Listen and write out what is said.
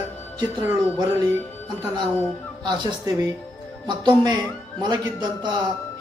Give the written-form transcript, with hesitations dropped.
ಚಿತ್ರಗಳು ಬರಲಿ ಅಂತ ನಾವು ಆಶಿಸ್ತೇವೆ. ಮತ್ತೊಮ್ಮೆ ಮಲಗಿದ್ದಂಥ.